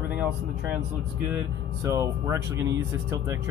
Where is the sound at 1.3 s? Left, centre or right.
Centre.